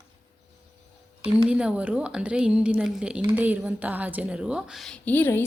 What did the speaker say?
ಹಿಂದಿನವರು ಅಂದರೆ ಹಿಂದೆ ಇರುವಂತಹ ಜನರು ಈ.